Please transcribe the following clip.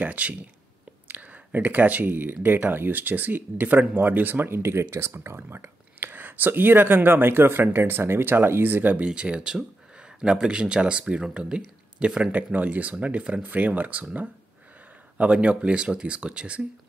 Catchy అంటే catchy data use చేసి different modules మనం ఇంటిగ్రేట్ చేసుకుంటాం అనమాట. సో ఈ రకంగా micro front ends అనేవి చాలా ఈజీగా బిల్డ్ చేయొచ్చు. అండ్ అప్లికేషన్ చాలా స్పీడ్ ఉంటుంది. డిఫరెంట్ టెక్నాలజీస్ ఉన్న, different frame works ఉన్న అవన్నీ ఒక ప్లేస్లో తీసుకొచ్చేసి.